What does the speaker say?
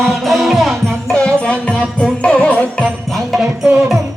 ஐயா நந்தவன பூந்தோட்டம் நாங்கள் போகும்.